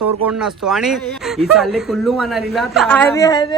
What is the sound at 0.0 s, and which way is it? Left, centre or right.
Speech, right.